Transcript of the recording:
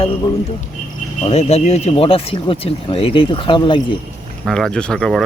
হবে বলুন তো? ওদের দাবি হচ্ছে বর্ডার সিল করছেন কেন, এইটাই তো খারাপ লাগছে। না, রাজ্য সরকার।